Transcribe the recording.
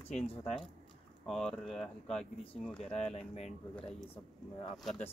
Change होता है और हल्का ग्रीसिंग वगैरह, अलाइनमेंट वगैरह ये सब आपका 10।